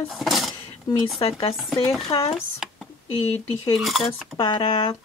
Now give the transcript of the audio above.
Mis sacacejas y tijeritas para